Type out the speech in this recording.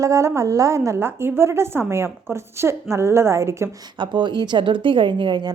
കാലമല്ല എന്നല്ല, ഇവരുടെ സമയം കുറച്ച് നല്ലതായിരിക്കും. അപ്പോൾ ഈ ചതുർത്ഥി കഴിഞ്ഞ് കഴിഞ്ഞാൽ.